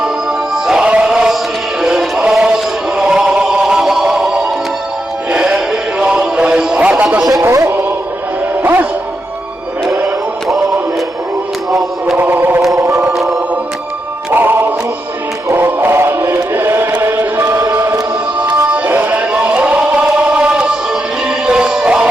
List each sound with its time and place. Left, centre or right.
0.5 s music: centre
7.4 s music: right
8.6 s music: right
12.1 s chant: right
12.7 s choir: right
14.3 s music: right
15.4 s chant: right
18.9 s a sound: centre
21.2 s music: centre